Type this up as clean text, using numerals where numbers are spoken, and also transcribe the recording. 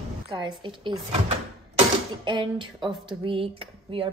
Guys, it is the end of the week. We are